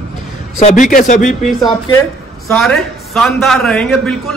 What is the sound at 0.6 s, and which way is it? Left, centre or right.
Speech, left.